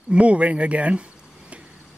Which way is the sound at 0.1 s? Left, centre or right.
Right.